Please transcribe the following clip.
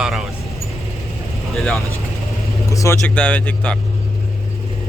Ось. Діляночка. Кусочок 9 гектар.